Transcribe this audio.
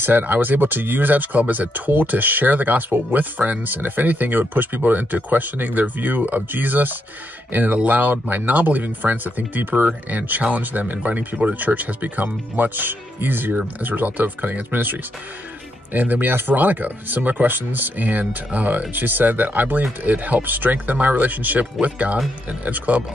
Said, I was able to use EdgeClub as a tool to share the gospel with friends, and if anything, it would push people into questioning their view of Jesus, and it allowed my non-believing friends to think deeper and challenge them. Inviting people to church has become much easier as a result of Cutting Edge Ministries. And then we asked Veronica similar questions, and she said that I believed it helped strengthen my relationship with God, and Edge Club